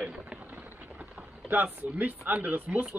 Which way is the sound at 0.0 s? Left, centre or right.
Centre.